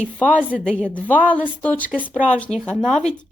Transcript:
Фазі дає два листочки справжніх, а навіть